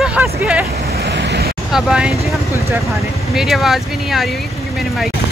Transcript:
फंस गए। अब आए जी हम कुलचा खाने। मेरी आवाज़ भी नहीं आ रही होगी क्योंकि मैंने माइक।